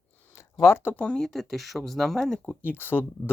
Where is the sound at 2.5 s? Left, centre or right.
Left.